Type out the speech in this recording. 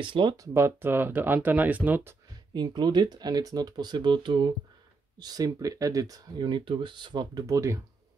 Slot, but the antenna is not included and it's not possible to simply edit. You need to swap the body.